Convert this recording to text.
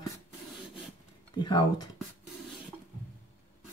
Die Haut.